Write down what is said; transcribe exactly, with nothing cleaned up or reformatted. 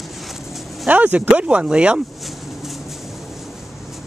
That was a good one, Liam.